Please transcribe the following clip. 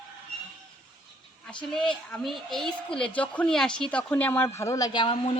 আসলে আমি এই স্কুলে যখনই আসি তখনই আমার ভালো লাগে, আমার মনে।